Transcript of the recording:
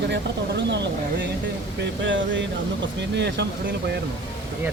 യാത്ര തുടരുമെന്നാണല്ലോ പറയുന്നത്. അത് കഴിഞ്ഞിട്ട് ഇപ്പോൾ അത് കഴിഞ്ഞിട്ട് അന്ന് പ്രസ് മീറ്റിന് ശേഷം എവിടെയെങ്കിലും പോയായിരുന്നോ?